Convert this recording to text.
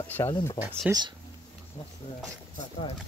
Island grasses. What's that guy?